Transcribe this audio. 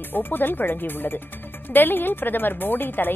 ஒப்புதல் வழங்கியுள்ளது. டெல்லியில் பிரதமர் மோடி